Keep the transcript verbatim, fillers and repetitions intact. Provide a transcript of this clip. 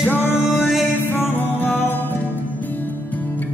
You're away from a wall.